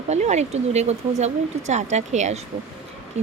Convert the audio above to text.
আর একটু দূরে কোথাও যাবো, একটু চাটা খেয়ে আসবো।